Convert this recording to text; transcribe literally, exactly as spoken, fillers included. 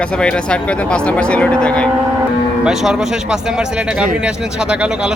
আচ্ছা ভাই, এটা সাইড করে দেন, পাঁচ নাম্বার সিরিয়ালটি দেখাই। ভাই, সর্বশেষ পাঁচ নাম্বার সিরিয়ালটা গাভী নিয়ে আসলেন, সাদা কালো কালো।